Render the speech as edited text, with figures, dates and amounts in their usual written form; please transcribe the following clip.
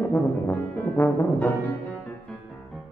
(no speech)